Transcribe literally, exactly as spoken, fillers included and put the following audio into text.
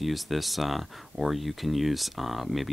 Use this, uh, or you can use uh, maybe.